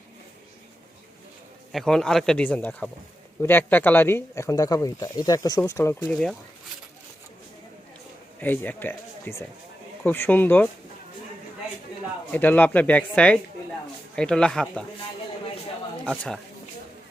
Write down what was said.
এখন আরেকটা ডিজাইন দেখাবো, ওইটা একটা কালারই, এখন দেখাবো এটা। এটা একটা সবুজ কালার খুলে দেওয়া। এই যে একটা ডিজাইন, খুব সুন্দর। এটা হলো আপনার ব্যাক সাইড, এটা হলো হাতা। আচ্ছা।